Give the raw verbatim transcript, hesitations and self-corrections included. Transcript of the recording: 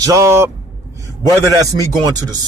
Job, whether that's me going to the